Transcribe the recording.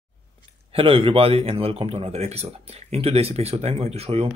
Hello everybody and welcome to another episode. In today's episode I'm going to show you